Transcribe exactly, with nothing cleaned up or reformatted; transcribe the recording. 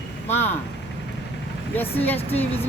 మా SC ST.